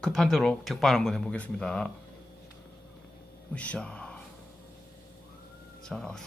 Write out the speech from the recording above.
급한 대로 격반 한번 해보겠습니다. 으쌰. 자,